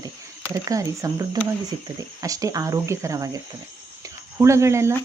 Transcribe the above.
ತರಕಾರಿ ಸಮೃದ್ಧವಾಗಿ ಸಿಗ್ತದೆ, ಅಷ್ಟೇ ಆರೋಗ್ಯಕರವಾಗಿರ್ತದೆ. ಹುಳಗಳೆಲ್ಲ.